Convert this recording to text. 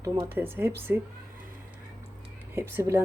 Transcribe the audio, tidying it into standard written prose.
Domates hepsi. Hepsi.